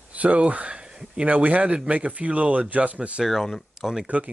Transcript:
So, you know, we had to make a few little adjustments there on the cooking.